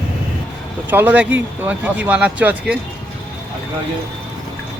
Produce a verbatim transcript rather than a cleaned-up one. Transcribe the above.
তো চলো দেখি তোমার কি কি বানাচ্ছ আজকে। আজকে।